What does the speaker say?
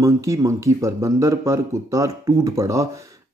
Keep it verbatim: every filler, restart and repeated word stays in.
Monkey monkey पर, बंदर पर कुत्ता टूट पड़ा।